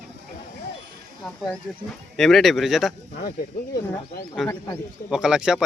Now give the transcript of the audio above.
ఏం రేట్ అయిపోయారు జత? 1 లక్ష.